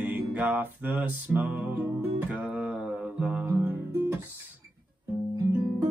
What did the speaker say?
Off the smoke alarms.